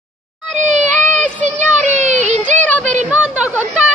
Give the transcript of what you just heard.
Signori e signori, in giro per il mondo con